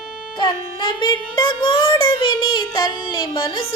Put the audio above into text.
కన్న బిడ్డ గోడు విని తల్లి మనసు.